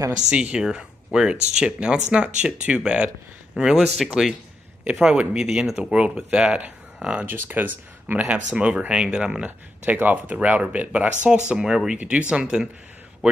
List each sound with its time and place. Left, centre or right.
0.3 s speech: right
3.8 s speech: centre
5.1 s speech: right
5.4 s speech: centre
7.2 s speech: right
8.3 s speech: right
9.8 s speech: right; by 12.0 s centre
12.0 s speech: right